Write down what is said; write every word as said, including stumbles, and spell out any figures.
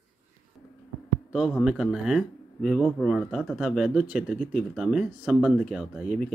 तो अब हमें करना है विभव प्रवणता तथा वैद्युत क्षेत्र की तीव्रता में संबंध क्या होता है, ये भी।